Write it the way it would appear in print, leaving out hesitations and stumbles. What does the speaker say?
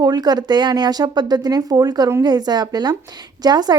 Fold करते आणि अशा पद्धतीने फोल्ड करून घ्यायचं आहे आपल्याला. ज्या साईड.